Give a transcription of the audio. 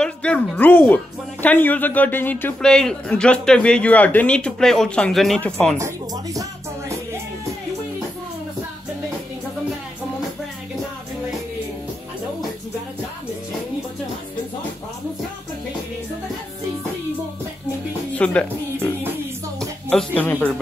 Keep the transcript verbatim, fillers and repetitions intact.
That's the rule. Ten years ago, they need to play just the way you are. They need to play old songs. They need to phone. So the excuse me.